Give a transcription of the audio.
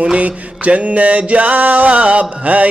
كان جوابها.